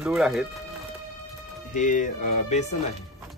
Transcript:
तांदूळ आहेत, हे बेसन आहे.